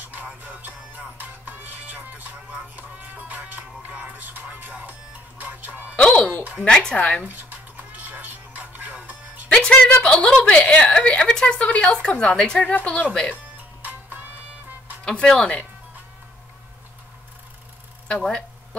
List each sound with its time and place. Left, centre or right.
0.1 s music: right
5.4 s speech: right
5.9 s a woman's voice: centre
7.2 s music: right
9.8 s a woman's voice: left
13.8 s music: right
15.0 s speech: centre
18.0 s speech: centre